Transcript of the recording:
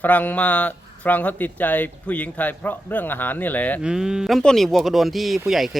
ฝรั่งมาฝรั่งเขาติดใจผู้หญิงไทยเพราะเรื่องอาหารนี่แหละ เริ่มต้นนี่วัวกระโดนที่ผู้ใหญ่เคย